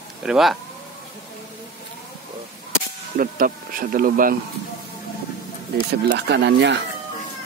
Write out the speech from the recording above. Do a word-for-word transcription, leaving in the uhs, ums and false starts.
Udah, Pak. Tetap satu lubang di sebelah kanannya.